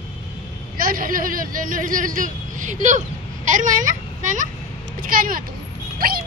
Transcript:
लो लो लो लो लो लो लो लो लो। अरे मारना ना पिचकारी मारता हूँ।